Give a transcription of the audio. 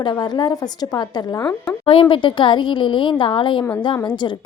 வரலாறு ஃபஸ்ட்டு பார்த்துடலாம். கோயம்பேட்டுக்கு அருகிலேயே இந்த ஆலயம் வந்து அமைஞ்சிருக்கு.